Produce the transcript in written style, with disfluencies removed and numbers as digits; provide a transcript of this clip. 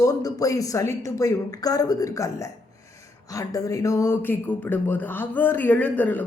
சோர்ந்து போய் சலித்து போய் உட்காருவதற்கு அல்ல. ஆண்டவரை நோக்கி கூப்பிடும்போது அவர் எழுந்தருளுவார்.